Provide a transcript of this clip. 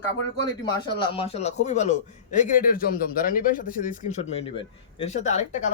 কাপড়ের কোয়ালিটি মাশাআল্লাহ মাশাআল্লাহ খুবই ভালো। এই গ্রেডের জমজম যারা নেবেন সাথে সাথে স্ক্রিনশট মেরে নেবেন। এর সাথে আরেকটা কালার।